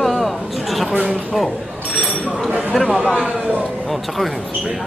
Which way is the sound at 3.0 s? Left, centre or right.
Centre.